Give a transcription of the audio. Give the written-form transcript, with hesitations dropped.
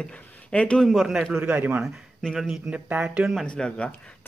ഏറ്റവും ഇമ്പോർട്ടന്റ് ആയിട്ടുള്ളൊരു കാര്യമാണ് നിങ്ങൾ നീറ്റിന്റെ പാറ്റേൺ മനസ്സിലാക്കുക.